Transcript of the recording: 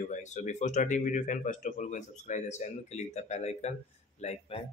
Guys. So before starting video friend, first of all go and subscribe the channel, click the bell icon, like my.